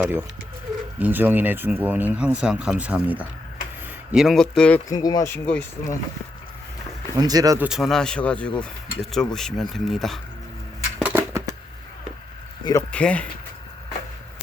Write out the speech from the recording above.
자료 인정인의 중고어닝 항상 감사합니다. 이런 것들 궁금하신 거 있으면 언제라도 전화하셔가지고 여쭤보시면 됩니다. 이렇게.